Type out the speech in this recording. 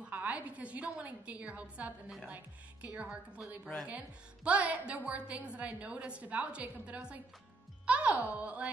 High because you don't want to get your hopes up and then like get your heart completely broken. Right. But there were things that I noticed about Jacob that I was like, oh,